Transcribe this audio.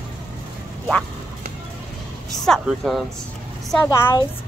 Yeah. So. Croutons. So guys,